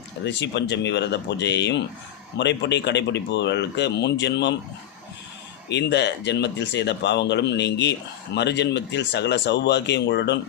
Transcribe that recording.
ரிஷி பஞ்சமி விரத பூஜையையும் முறைப்படி கடைபிடிப்பவர்களுக்கு முன் ஜென்மம் இந்த ஜென்மத்தில் செய்த பாவங்களும் நீங்கி மறுஜென்மத்தில் சகல சௌபாக்கியங்களுடன்.